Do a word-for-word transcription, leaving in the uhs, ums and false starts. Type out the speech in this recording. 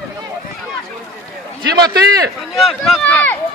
Дима, ты!